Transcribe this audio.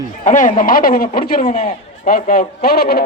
அண்ணா இந்த மாட்டை கொஞ்சம் பிடிச்சிருங்கண்ணே. கவரப்பட்டு.